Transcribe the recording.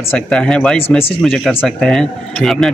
सकता है, voice message मुझे कर सकते हैं। अपना।